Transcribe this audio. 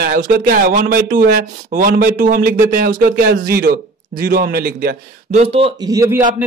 है। उसके बाद क्या है 1/2 है, 1/2 हम लिख देते हैं। उसके बाद क्या है 0 0 हमने लिख दिया। दोस्तों ये भी आपने।